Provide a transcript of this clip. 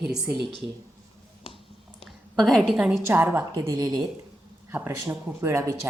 फिर से लिखिए. बघा, या ठिकाणी चार वाक्य दिलेले आहेत. हा प्रश्न खूप वेळा विचार.